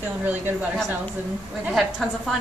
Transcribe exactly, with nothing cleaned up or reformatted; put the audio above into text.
Feeling really good about ourselves, and we've had tons of fun.